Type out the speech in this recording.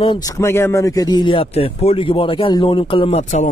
Chiqmaganman uka deyilyapti. Poligi bor ekan, linoleum qilinmabdi salon.